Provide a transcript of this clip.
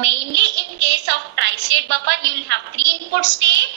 Mainly in case of tristate buffer, you will have three input state.